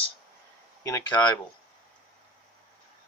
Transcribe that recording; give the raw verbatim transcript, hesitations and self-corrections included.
In a cable.